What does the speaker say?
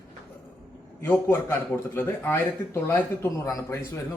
Yoke വർക്കാണ് കൊടുത്തിട്ടുള്ളത്. 1990 ആണ് പ്രൈസ് വരുന്നത്.